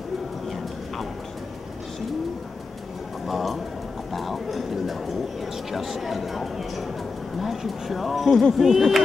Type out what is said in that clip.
And out. See? Above, about, below. It's just a little magic show.